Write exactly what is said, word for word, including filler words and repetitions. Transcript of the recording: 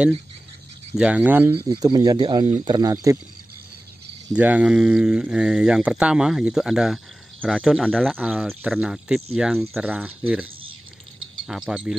Jangan itu menjadi alternatif. Jangan eh, yang pertama itu ada racun adalah alternatif yang terakhir. Apabila